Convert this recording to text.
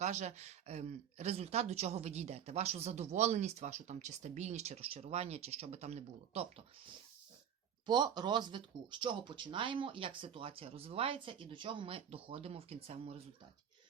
Покаже результат, до чого ви дійдете, вашу задоволеність, вашу там чи стабільність, чи розчарування, чи що би там не було. Тобто по розвитку, з чого починаємо, як ситуація розвивається і до чого ми доходимо в кінцевому результаті.